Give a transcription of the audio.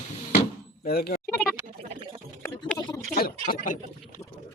ഏതൊക്കെ?